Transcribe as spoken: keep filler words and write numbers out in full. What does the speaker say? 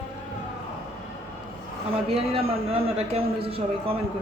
আমার বিরিয়ানি রান্নাটা কেমন হয়েছে সবাই কমেন্ট করে।